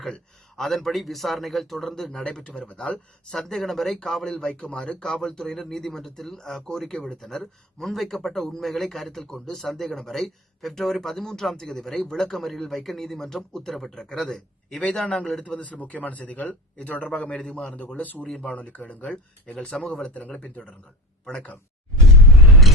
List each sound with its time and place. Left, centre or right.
0.1 s speech: centre
2.6 s speech: left
3.3 s speech: centre
14.8 s speech: left
17.1 s speech: centre
18.2 s speech: centre
22.3 s a sound: centre